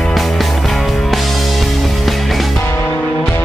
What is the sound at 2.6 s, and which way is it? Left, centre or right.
Music, left.